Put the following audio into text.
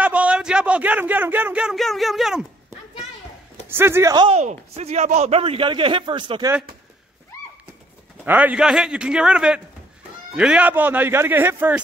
Oddball, Evan's the oddball. Get him, get him, get him, get him, get him, get him, get him. I'm tired. Sid's the, oh, Sid's the oddball. Remember, you got to get hit first, okay? All right, you got hit. You can get rid of it. You're the oddball now. You got to get hit first.